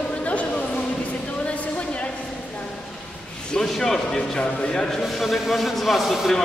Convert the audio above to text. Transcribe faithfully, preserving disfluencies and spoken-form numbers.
Продовжувала молитися, то вона сьогодні радісно з нами. Ну що ж, дівчата, я чув, що не кожен з вас отримав.